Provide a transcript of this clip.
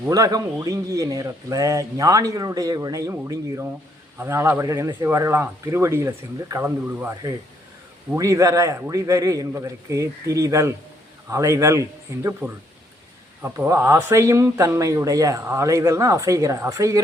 உலகம் ஒடுங்கிய நேரத்தில் ஞானிகளுடைய வினையும் ஒடுங்கிரும். அதனால் அவர்கள் என்ன செய்வார்களாம்? திருவடியில் சென்று கலந்து விடுவார்கள். உழிதரு என்பதற்கு திரிதல், அலைதல் என்று பொருள். அப்போது அசையும் தன்மையுடைய, அலைதல்னா அசைகிற.